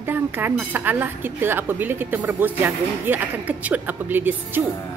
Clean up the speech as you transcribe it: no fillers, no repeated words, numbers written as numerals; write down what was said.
Kadang kan masalah kita apabila kita merebus jagung, dia akan kecut apabila dia sejuk.